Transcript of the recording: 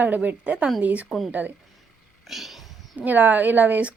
అక్కడ పెడితే తను తీసుకుంటుంది. ఇలా ఇలా.